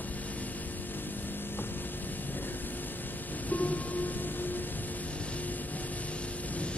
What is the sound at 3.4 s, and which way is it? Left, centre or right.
Music, left.